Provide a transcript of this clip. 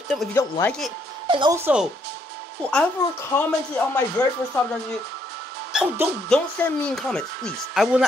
If you don't like it, and also, whoever commented on my very first Top Dragon video, don't send me in comments, please. I will not.